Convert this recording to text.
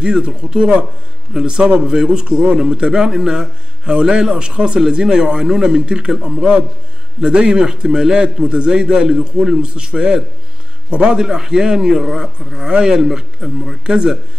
شديدة الخطورة من الإصابة بفيروس كورونا، متابعا أن هؤلاء الأشخاص الذين يعانون من تلك الأمراض لديهم احتمالات متزايدة لدخول المستشفيات وبعض الأحيان الرعاية المركزة.